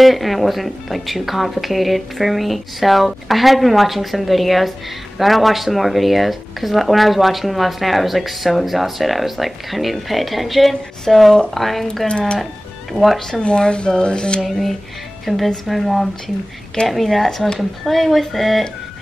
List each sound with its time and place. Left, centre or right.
0.0 s a woman's voice: centre
12.1 s speech: left
12.9 s speech: centre
13.4 s speech: left
15.2 s a woman's voice: centre